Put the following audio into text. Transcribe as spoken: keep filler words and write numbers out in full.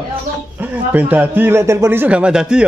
Ben dadi lek telepon iso gak dadi ya.